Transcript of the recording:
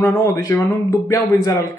Una nota, diceva: non dobbiamo pensare al